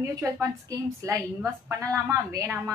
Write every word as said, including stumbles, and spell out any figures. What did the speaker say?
Mutual fund ஸ்கீம்ஸ்ல invest பண்ணலாமா வேணாமா?